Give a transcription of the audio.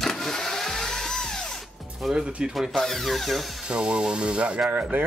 Well, there's the T25 in here too. So we'll remove that guy right there.